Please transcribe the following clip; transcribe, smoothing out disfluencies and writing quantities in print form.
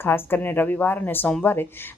ખાસ કરીને રવિવાર અને સોમવારે.